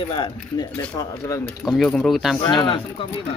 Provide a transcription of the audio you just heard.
បាទអ្នកដែលថតអត់ស្វឹងនេះ កុំយកគំរូតាមខ្ញុំ។ សុំកុំវាបាទ។